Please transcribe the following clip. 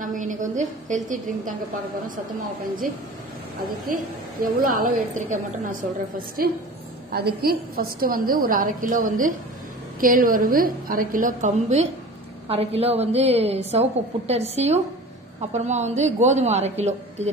நம்ம இன்னைக்கு வந்து ஹெல்த்தி ட்ரிங்க் தாங்க பார்க்க போகிறோம், சத்து மாவு கஞ்சி. அதுக்கு எவ்வளோ அளவு எடுத்திருக்கேன் மட்டும் நான் சொல்கிறேன். அதுக்கு ஃபஸ்ட்டு வந்து ஒரு அரை கிலோ வந்து கேழ்வரகு, அரை கிலோ கம்பு, அரை கிலோ வந்து சிவப்பு புட்டரிசியும், அப்புறமா வந்து கோதுமை அரை கிலோ. இது.